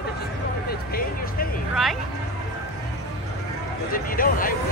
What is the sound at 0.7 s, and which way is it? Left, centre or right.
Music, left.